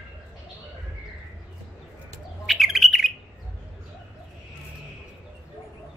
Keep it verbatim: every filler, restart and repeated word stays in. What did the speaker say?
(no speech)